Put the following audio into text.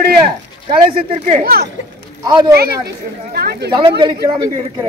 கலசத்திற்கு ஆதோ நான் ஜலம் தெளிக்கலாம் என்று இருக்கிறேன்.